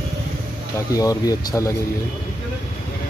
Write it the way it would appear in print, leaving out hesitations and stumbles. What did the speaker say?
ताकि और भी अच्छा लगे ये।